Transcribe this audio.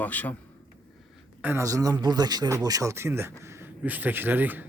Akşam en azından buradakileri boşaltayım da üsttekileri.